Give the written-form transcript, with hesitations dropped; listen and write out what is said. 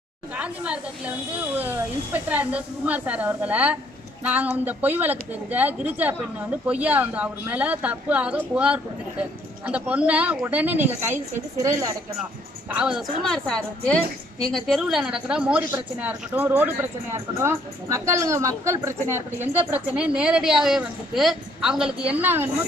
காந்தி மார்க்கெட்டில் வந்து இன்ஸ்பெக்டராக இருந்த சுகுமார் சார் அவர்களை நாங்கள் இந்த பொய் வழக்கு தெரிஞ்ச கிரிஜா பெண்ணை வந்து பொய்யா வந்து அவர் மேலே தப்பாக புகார் கொடுத்துருக்கு. அந்த பொண்ணை உடனே நீங்கள் கைது செய்து சிறையில் அடைக்கணும். அவர் சுகுமார் சார் வந்து எங்கள் தெருவில் நடக்கிற மோரி பிரச்சனையாக இருக்கட்டும், ரோடு பிரச்சனையாக இருக்கட்டும், மக்கள் பிரச்சனையாக இருக்கட்டும், எந்த பிரச்சனையும் நேரடியாகவே வந்துட்டு அவங்களுக்கு என்ன வேணுமோ.